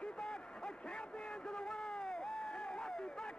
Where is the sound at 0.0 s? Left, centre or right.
Left.